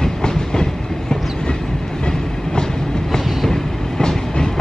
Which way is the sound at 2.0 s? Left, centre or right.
Left.